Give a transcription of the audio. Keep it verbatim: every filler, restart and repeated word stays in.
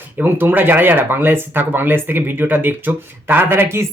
এবং তোমরা যারা যারা বাংলাদেশে থাকো, বাংলাদেশ থেকে ভিডিওটা দেখছো, তারা তারা কি